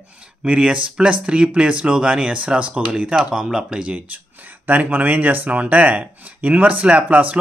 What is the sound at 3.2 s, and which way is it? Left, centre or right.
Speech, centre.